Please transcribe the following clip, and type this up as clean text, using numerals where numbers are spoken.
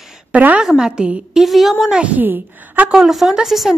Πράγματι, οι δύο μοναχοί, ακολουθώντας τις